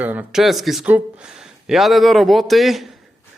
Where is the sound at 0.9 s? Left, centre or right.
Right.